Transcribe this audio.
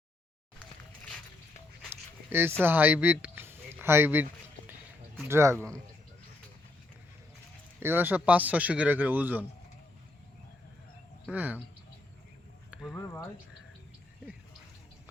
এই হচ্ছে hybrid hybrid dragon. এগুলো সব 500-600 করে করে ওজন। হ্যাঁ।